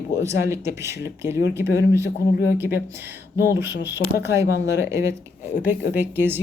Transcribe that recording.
Bu özellikle pişirilip geliyor gibi, önümüze konuluyor gibi. Ne olursunuz, sokak hayvanları evet öbek öbek geziyor.